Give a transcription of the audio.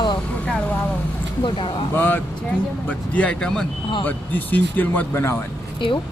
ગોટાળો આવે. ગોટાળો આવે. બધી આઈટમ ને બધી સિંગ તેલમાં જ બનાવવાની. એવું?